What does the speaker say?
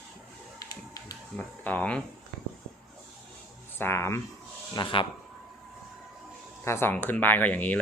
มาสอง สามนะครับ ถ้าส่องขึ้นบ้านก็อย่างนี้เลย